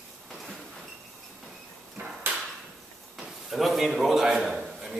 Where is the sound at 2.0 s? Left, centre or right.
Right.